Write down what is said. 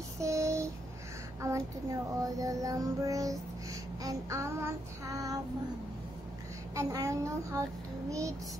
Say. I want to know all the numbers, and I want have, and I know how to read.